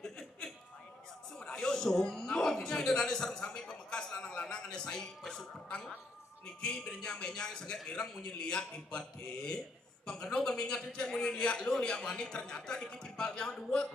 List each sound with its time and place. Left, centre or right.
1.4 s a man's voice: centre